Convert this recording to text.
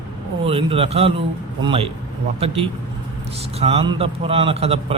రెండు రకాలు ఉన్నాయి. ఒకటి స్కాంద పురాణ కథ.